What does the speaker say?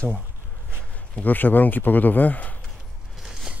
Są gorsze warunki pogodowe.